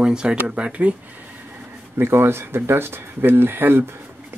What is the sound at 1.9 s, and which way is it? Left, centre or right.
Speech, right.